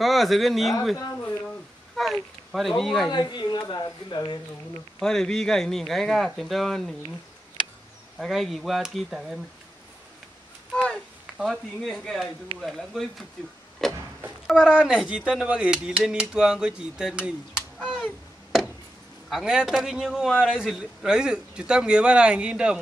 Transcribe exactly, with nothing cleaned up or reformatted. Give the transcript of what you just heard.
Kakase ni ingwek. Bore biik any. Bore biik any nin kaikai atindon nini. Kaikai kibwat kit age ni. Ating'engei any tuguk alak ngoib kityo. Abare ane chito nebo kedileni twan ko chito ne. Ang'et akinye ko rahisi rahisi chutam kebore any kindo.